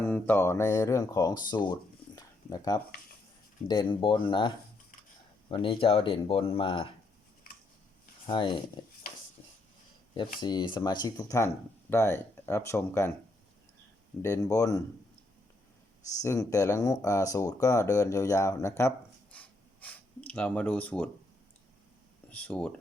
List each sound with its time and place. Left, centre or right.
0.0 s speech: centre
8.3 s speech: centre
10.4 s speech: centre
14.2 s speech: centre
16.2 s speech: centre
18.8 s a sound: centre
22.3 s speech: centre